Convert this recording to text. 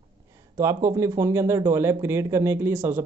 तो आपको अपने फ़ोन के अंदर dual app create करने के लिए सबसे